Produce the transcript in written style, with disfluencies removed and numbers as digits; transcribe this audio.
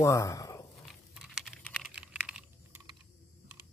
Wow.